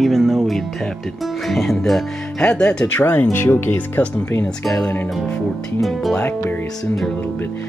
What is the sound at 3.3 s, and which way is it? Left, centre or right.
Speech, left.